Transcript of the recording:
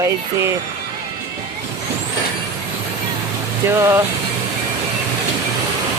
છે. જો.